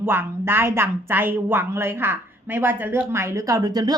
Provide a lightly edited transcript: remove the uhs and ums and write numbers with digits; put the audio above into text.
หวังได้ดั่งใจหวังเลยค่ะ ไม่ว่าจะเลือกใหม่หรือเก่าหรือจะเลือก